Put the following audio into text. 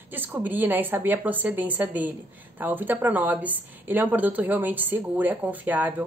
Descobrir, né, e saber a procedência dele, tá? O Vita Pronobis, ele é um produto realmente seguro, é confiável.